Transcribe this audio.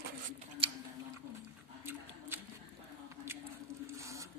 Intan Bandar Lampung. Kita akan berlanjut nanti pada malam harinya pada pukul 7 malam.